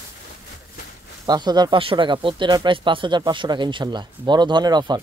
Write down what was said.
5500 টাকা, প্রত্যেকটার প্রাইস 5500 টাকা ইনশাল্লাহ, বড় ধরনের অফার।